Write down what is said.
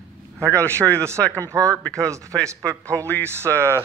I got to show you the second part because the Facebook police